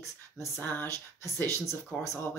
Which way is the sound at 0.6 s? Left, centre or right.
Left.